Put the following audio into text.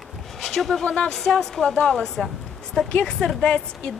Щоби вона вся складалася з таких сердець і